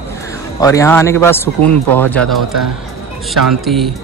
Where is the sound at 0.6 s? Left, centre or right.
Centre.